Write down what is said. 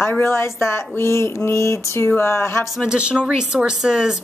I realize that we need to have some additional resources.